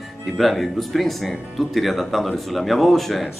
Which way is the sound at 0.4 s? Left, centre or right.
Centre.